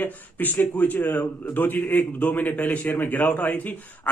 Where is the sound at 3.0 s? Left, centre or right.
Left.